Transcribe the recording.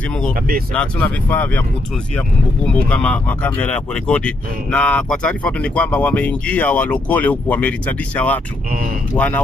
Mungu. Kabisa, na hatuna vifaa vya kutunzia kumbukumbu kama makamera ya kurekodi. Na kwa taarifa tu ni kwamba wameingia walokole huku, wameritadisha watu. Wana.